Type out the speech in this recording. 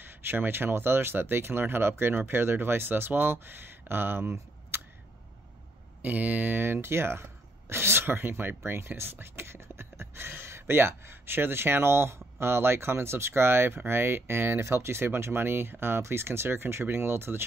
Share my channel with others so that they can learn how to upgrade and repair their devices as well. And yeah, sorry, my brain is like, but yeah, share the channel, like, comment, subscribe, right? And if it helped you save a bunch of money, please consider contributing a little to the channel.